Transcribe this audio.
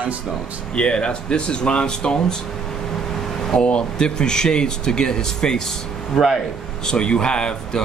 Rhinestones. Yeah, this is rhinestones, or different shades to get his face. Right. So you have the